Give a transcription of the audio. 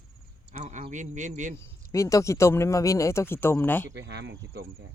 เอา เอา วิน วิน วิน วิน โตขี้ตมนี่มาวินเอ้ย โตขี้ตมไหน คือไปหาหม่องขี้ตมแท้